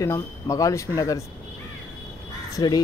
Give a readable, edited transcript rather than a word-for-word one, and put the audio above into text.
Mahalakshmi Nagar, Shirdi.